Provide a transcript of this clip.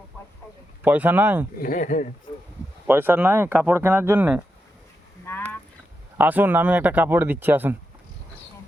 পয়সা নাই? পয়সা নাই কাপড় কেনার জন্যে? আসুন, আমি একটা কাপড় দিচ্ছি, আসুন।